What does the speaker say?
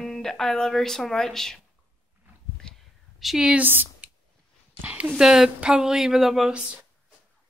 And I love her so much. She's probably the most